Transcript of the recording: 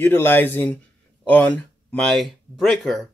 Utilizing on my breaker.